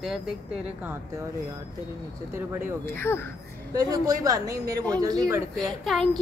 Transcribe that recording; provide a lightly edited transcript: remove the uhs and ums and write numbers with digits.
देख तेरे कहाँ आते हैं। अरे यार तेरे नीचे, तेरे बड़े हो गए। वैसे कोई बात नहीं, मेरे बहुत जल्दी बढ़ते हैं। Thank.